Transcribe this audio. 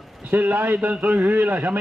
Celle-là est dans son jus, elle n'a jamais.